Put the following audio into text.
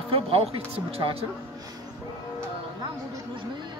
Dafür brauche ich Zutaten. Нам будут нужны.